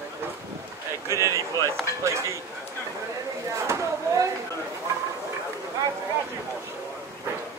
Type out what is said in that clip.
Hey, good inning, boys. Let's play deep.